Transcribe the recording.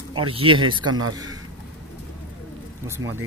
और ये है इसका नर, बस मादी।